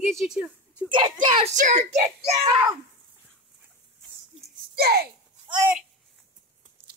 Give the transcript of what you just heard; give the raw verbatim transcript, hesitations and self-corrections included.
Get you two. Get down, sir! Get down! Stay! Hey.